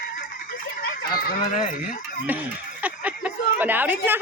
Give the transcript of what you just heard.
સાફ કરવા જાય. પણ આવી રીતના.